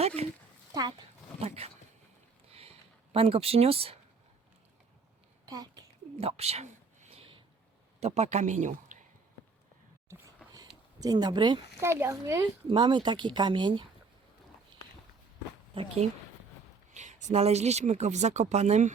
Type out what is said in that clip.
Tak? Tak. Tak. Pan go przyniósł? Tak. Dobrze. To po kamieniu. Dzień dobry. Dzień dobry. Mamy taki kamień. Taki. Znaleźliśmy go w Zakopanem.